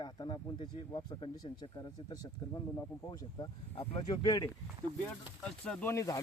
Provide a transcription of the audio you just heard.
हाताने आपण त्याची वापसा कंडिशन चेक करायची. तर शेतकरी बंधूंनो, आपण पाहू शकता, आपला जो बेड आहे तो बेड दोन्ही झाड.